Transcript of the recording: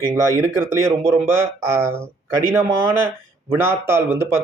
ஓகேங்களா? இருக்கிறதுலையே ரொம்ப ரொம்ப கடினமான வினாத்தாள் வந்து.